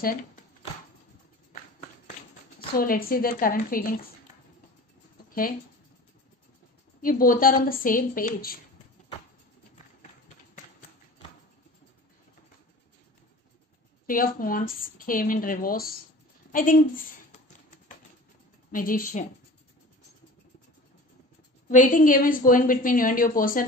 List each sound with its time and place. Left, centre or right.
1.5 s a sound: left
2.7 s a woman's voice: left
7.0 s a woman's voice: left
14.0 s a woman's voice: left
18.7 s a woman's voice: left
21.6 s a woman's voice: left